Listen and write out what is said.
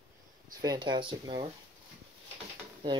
It's a fantastic mower. Then